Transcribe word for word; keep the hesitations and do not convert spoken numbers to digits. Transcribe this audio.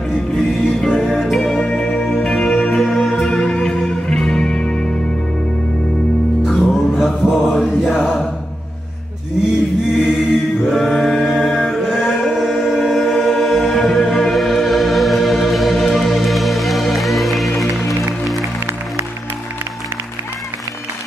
Di vivere con la voglia di vivere.